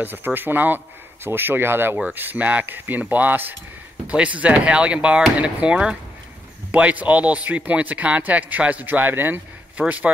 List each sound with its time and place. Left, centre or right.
0.0 s speech: right